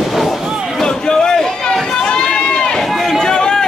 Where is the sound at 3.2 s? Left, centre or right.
Centre.